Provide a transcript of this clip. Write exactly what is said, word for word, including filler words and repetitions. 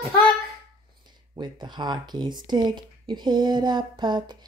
Puck. With the hockey stick, you hit a puck.